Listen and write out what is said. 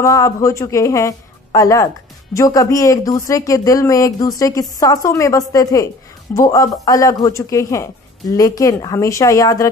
अब हो चुके हैं अलग। जो कभी एक दूसरे के दिल में, एक दूसरे की सांसों में बसते थे, वो अब अलग हो चुके हैं। लेकिन हमेशा याद।